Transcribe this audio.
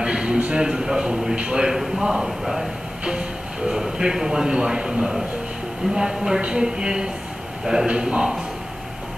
His loose ends a couple of weeks later with Molly, right? So pick the one you like the most. And that portrait is? That is Moxie.